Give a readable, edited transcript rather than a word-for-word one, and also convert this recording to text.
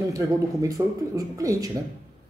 Não entregou o documento foi o cliente, né?